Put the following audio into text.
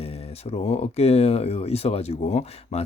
서로 엉켜 있어가지고.